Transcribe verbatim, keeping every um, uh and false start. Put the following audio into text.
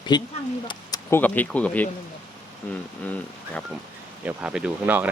พริก คู่กับพริกคู่กับพริก อืมอืมครับผมเดี๋ยวพาไปดูข้างนอกนะ